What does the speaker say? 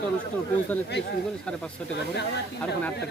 পৌঁছানো থেকে শুরু করে 550-6 টাকা করে, আর ওখানে 8 টাকা।